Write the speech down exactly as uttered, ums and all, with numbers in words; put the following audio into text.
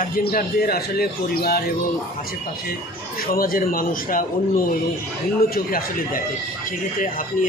ট্রান্সজেন্ডারদের আসলে পরিবার এবং আশেপাশে সমাজের মানুষরা অন্য এবং ভিন্ন চোখে আসলে দেখে, সেক্ষেত্রে আপনি।